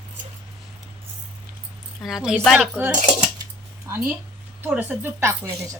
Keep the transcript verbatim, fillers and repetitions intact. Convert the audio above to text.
आणि आता हे बारीक करू. आणि थोडंसं दूध टाकूया त्याच्यात.